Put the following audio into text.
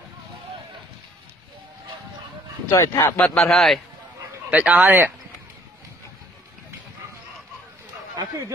ចុយថាបិទបាត់ហើយតិចអស់ហើយនេះ។